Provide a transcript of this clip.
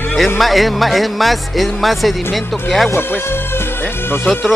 Es más sedimento que agua, pues. Nosotros.